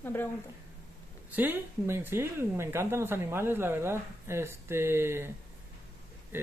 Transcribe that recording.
Una pregunta. Sí, me encantan los animales, la verdad.